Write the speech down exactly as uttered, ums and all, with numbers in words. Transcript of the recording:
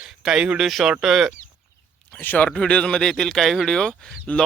काही video short short व्हिडिओजमध्ये येतील, काही व्हिडिओ.